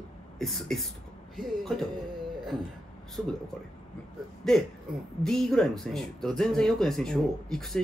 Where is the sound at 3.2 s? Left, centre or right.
Centre.